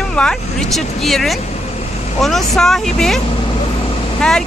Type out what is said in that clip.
Var Richard Gere'in. Onun sahibi her